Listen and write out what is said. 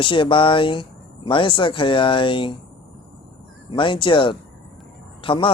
အရှေ့ပိုင်း မိုင်းဆတ်ခရိုင် မိုင်းကျတ် ထမ်ႇမ